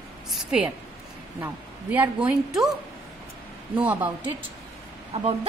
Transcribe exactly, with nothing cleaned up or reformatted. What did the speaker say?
Sphere. Now we are going to know about it, about the